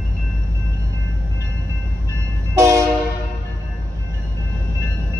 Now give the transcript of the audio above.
(no speech)